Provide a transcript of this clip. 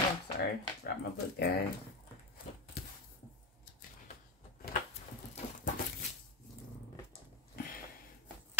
Oh, sorry. Drop my book, guys.